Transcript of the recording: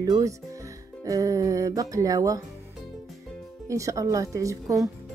اللوز، بقلاوه. ان شاء الله تعجبكم.